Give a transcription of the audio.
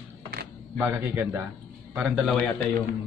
Baga kay ganda. Parang dalawa yata yung